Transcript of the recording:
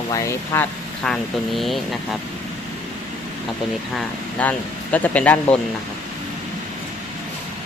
ไว้พาดคานตัวนี้นะครับ เอาตัวนี้พาดด้านก็จะเป็นด้านบนนะครับ